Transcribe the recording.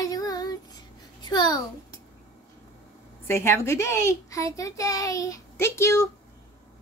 Say have a good day. Have a good day. Thank you.